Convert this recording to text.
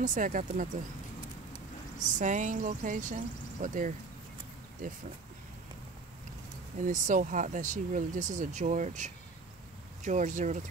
To say I got them at the same location, but they're different. And it's so hot that she really, this is a George 0 to